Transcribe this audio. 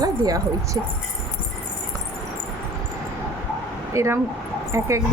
দেওয়া হয়েছে। এরম এক এক।